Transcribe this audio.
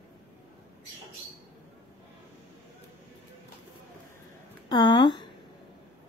1.